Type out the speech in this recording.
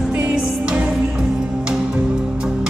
Тисне.